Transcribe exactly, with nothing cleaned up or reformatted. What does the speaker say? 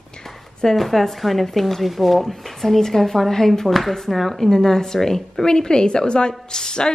So the first kind of things we bought. So I need to go and find a home for all of this now in the nursery. But really pleased, that was like so